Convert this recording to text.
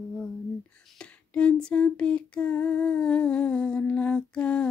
Dan sampaikanlah.